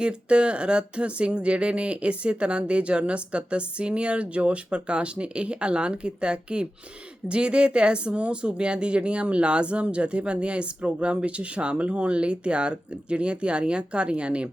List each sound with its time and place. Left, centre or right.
0.0 s speech: right